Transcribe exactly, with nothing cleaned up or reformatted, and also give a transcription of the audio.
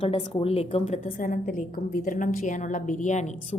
സ്കൂളിലേക്കും വൃദ്ധസദനത്തിലേക്കും വിതരണം ചെയ്യാനുള്ള ബിരിയാണി.